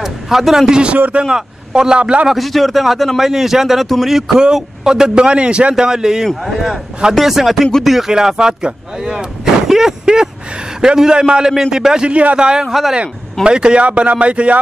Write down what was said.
Haddana inti shishoortanga oo laablaab ha kashishoortanga, haddana maynin sheentana 11 oo dadbangani insheentanga leeyin. Haddii isan atin guddiga khilaafaadka reed widaay maalimiinti beeshi lihadaayan hadaleen mayka yaabana mayka.